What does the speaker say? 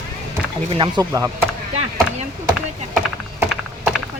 อันนี้เป็นน้ำซุปเหรอครับ จ้ะมีน้ำซุปด้วยจ้ะ